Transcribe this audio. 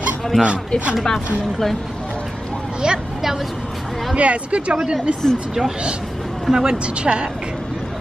No. You found the bathroom then, Chloe? Yep, that was. Yeah, it's a good job I didn't listen to Josh and I went to check.